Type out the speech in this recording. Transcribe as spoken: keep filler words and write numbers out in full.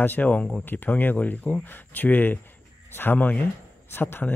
가시와 엉겅퀴, 병에 걸리고 죄의 사망에 사탄의.